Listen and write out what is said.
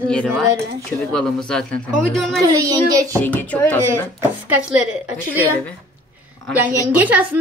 Yeri var. Köpek balığımız zaten tanıyorsunuz. O videonun Şöyle yengeç. Yengeç çok tatlı. Kıskaçları açılıyor. Ve şöyle bir ana köpek Yani yengeç aslında.